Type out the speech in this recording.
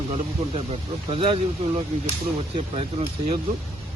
గడుపుకుంటే better. ప్రజా జీవితంలోకి ఇంకెప్పుడు వచ్చే ప్రయత్నం చేయొద్దు.